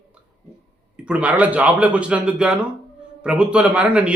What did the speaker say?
ఇప్పుడు మరల జాబ్లోకి వచ్చినందుకు గాను ప్రభుత్వాలు మారిన.